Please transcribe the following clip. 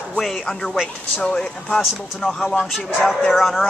Way underweight, so impossible to know how long she was out there on her